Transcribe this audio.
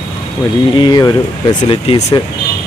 വലിയൊരു ഫെസിലിറ്റീസ്.